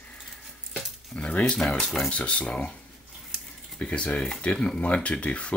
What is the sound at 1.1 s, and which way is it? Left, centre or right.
Speech, left.